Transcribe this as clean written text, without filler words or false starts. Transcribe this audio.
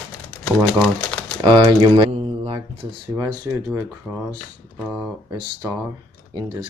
Oh my god. You may like the 3x3, you do a cross, but a star in this.